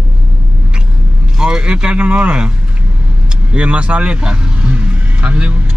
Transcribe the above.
और एक आइटम और है, ये मसाले का। खा के देखो।